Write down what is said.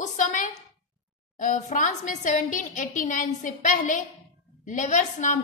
उस समय फ्रांस में 1789 से पहले लेवर्स नाम